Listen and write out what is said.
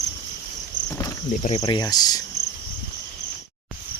Hindi pare-parehas.